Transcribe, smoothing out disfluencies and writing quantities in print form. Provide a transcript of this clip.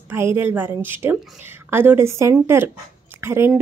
Spiral வரைஞ்சிட்டு அதோட centre ரெண்டு.